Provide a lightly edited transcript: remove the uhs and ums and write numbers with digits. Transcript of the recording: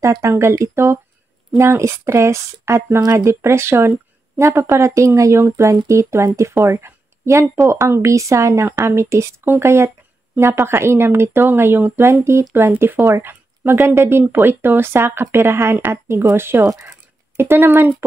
Tatanggal ito ng stress at mga depresyon na paparating ngayong 2024. Yan po ang bisa ng amethyst kung kaya't napakainam nito ngayong 2024. Maganda din po ito sa kaperahan at negosyo. Ito naman po.